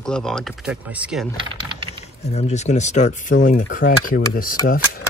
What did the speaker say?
Glove on to protect my skin. And I'm just going to start filling the crack here with this stuff.